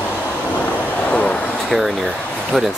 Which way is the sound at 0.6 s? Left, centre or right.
Left.